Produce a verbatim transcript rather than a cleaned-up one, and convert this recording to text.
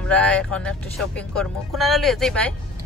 আমরা এখন একটু শপিং করবো। কোনানো লইয়া যাই ভাই?